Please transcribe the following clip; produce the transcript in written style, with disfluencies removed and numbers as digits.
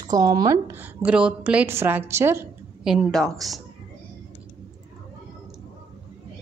Common growth plate fracture in dogs.